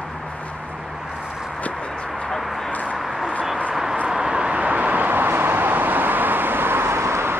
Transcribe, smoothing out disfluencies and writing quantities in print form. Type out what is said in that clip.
This retarded name.